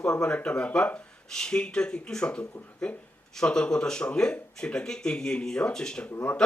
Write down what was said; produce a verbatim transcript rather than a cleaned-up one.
করবার একটা ব্যাপার, সেইটাকে একটু সতর্ক রাখে, সতর্কতার সঙ্গে সেটাকে এগিয়ে নিয়ে যাওয়ার চেষ্টা করুন। অর্থাৎ।